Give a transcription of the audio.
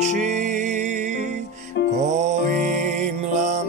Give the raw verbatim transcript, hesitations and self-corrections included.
קוראים.